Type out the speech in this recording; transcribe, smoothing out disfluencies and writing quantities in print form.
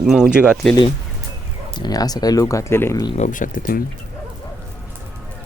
मोजे घातलेले आणि असं काही लोक घातलेले आहे मी, बघू शकता तुम्ही.